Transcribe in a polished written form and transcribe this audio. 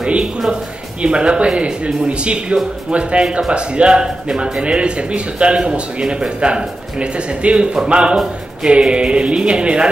Vehículos y en verdad pues el municipio no está en capacidad de mantener el servicio tal y como se viene prestando. En este sentido informamos que en líneas generales